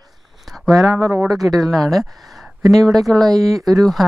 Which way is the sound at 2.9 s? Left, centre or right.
Right.